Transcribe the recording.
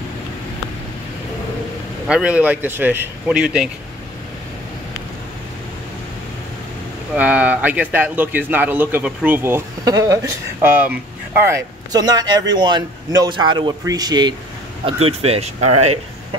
I really like this fish. What do you think? I guess that look is not a look of approval. All right, so not everyone knows how to appreciate a good fish, all right?